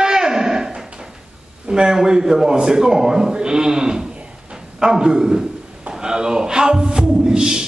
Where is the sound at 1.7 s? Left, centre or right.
Right.